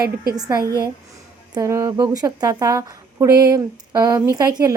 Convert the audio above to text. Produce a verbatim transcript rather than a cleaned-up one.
Side effects नाही आहे. तर बघू शकता, आता पुढे मी काय केलं.